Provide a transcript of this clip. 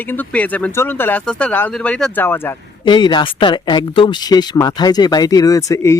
কিন্তু পেয়ে যাবেন। চলুন তাহলে আস্তে আস্তে রানুদির বাড়িতে যাওয়া যাক। এই রাস্তার একদম শেষ মাথায় যে বাড়িটি রয়েছে, এই